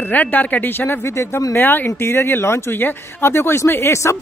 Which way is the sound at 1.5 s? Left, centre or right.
Left.